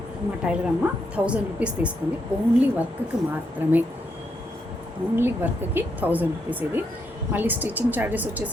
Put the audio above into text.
మా టైలర్ అమ్మ 1000 రూపీస్ తీసుకుంది, ఓన్లీ వర్క్కి మాత్రమే. ఓన్లీ వర్క్కి 1000 రూపీస్ ఇది. మళ్ళీ స్టిచ్చింగ్ ఛార్జెస్ వచ్చేసి.